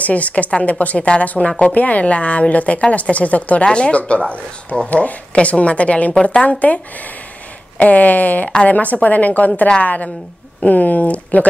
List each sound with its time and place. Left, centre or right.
0.0 s a woman's voice: left
3.6 s speech: left
4.8 s a woman's voice: left